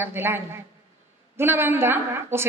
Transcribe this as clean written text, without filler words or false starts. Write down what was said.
Llarg de l'any. D'una banda,